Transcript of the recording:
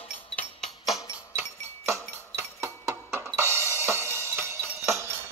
(no speech)